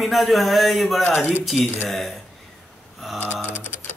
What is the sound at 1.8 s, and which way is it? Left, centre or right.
Mantra, centre.